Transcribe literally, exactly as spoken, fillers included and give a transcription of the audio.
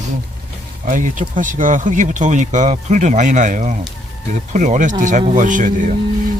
아, 이게 쪽파씨가 흙이 붙어오니까 풀도 많이 나요. 그래서 풀을 어렸을 때 잘 뽑아주셔야 돼요.